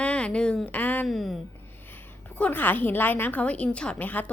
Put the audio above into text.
หนึ่งอัน ทุกคนค่ะเห็นลายน้ำคำว่า InShot ไหมคะ?